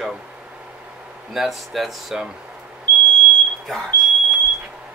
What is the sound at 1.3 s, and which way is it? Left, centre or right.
Speech, centre.